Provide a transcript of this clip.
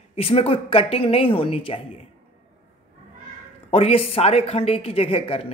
इसमें कोई कटिंग नहीं होनी चाहिए और ये सारे खंड एक ही जगह करने।